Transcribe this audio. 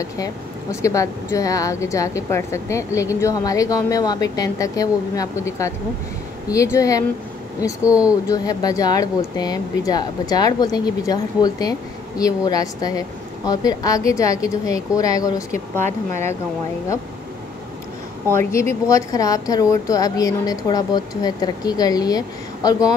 है, उसके बाद जो है आगे जाके पढ़ सकते हैं। लेकिन जो हमारे गांव में वहाँ पे 10 तक है, वो भी मैं आपको दिखाती हूँ। ये जो है इसको जो है बाजार बोलते हैं, बाजार बोलते हैं कि बिजाड़ बोलते हैं, ये वो रास्ता है। और फिर आगे जाके जो है एक और आएगा और उसके बाद हमारा गांव आएगा। और ये भी बहुत ख़राब था रोड, तो अब ये इन्होंने थोड़ा बहुत जो है तरक्की कर ली है। और गांव।